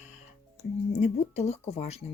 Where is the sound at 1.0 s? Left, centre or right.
Left.